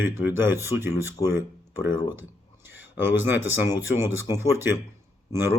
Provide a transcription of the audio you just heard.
Відповідають суті людської природи. Але ви знаєте, саме у цьому дискомфорті.